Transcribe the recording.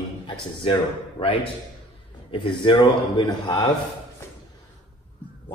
X is 0, right? If it's 0, I'm going to have